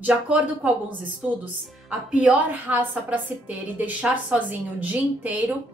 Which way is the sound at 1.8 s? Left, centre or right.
Right.